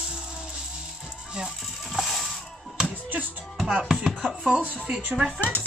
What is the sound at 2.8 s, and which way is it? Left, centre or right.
Music, right.